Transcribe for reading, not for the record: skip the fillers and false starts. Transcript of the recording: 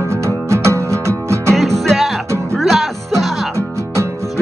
いくぜ、ラスト。